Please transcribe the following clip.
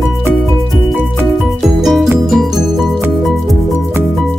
(no speech)